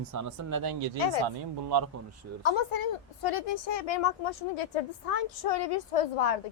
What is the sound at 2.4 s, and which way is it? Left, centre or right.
Child singing, left.